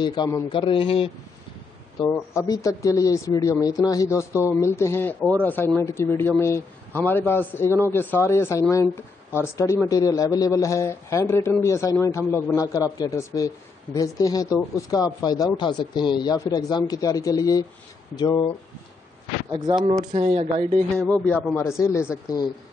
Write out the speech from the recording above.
ये काम हम कर रहे हैं। तो अभी तक के लिए इस वीडियो में इतना ही दोस्तों, मिलते हैं और असाइनमेंट की वीडियो में। हमारे पास इग्नू के सारे असाइनमेंट और study material available है। हैंड रिटन भी असाइनमेंट हम लोग बनाकर आपके एड्रेस पे भेजते हैं, तो उसका आप फ़ायदा उठा सकते हैं। या फिर एग्ज़ाम की तैयारी के लिए जो एग्ज़ाम नोट्स हैं या गाइडें हैं वो भी आप हमारे से ले सकते हैं।